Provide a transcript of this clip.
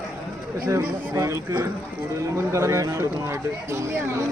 പക്ഷേ സ്ത്രീകൾക്ക് കൂടുതൽ മുൻഗണന കൊടുക്കുന്നതായിട്ട്.